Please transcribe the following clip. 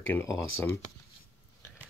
Freaking awesome.